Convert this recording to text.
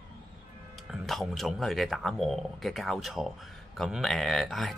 唔同種類嘅打磨嘅交錯。咁唉。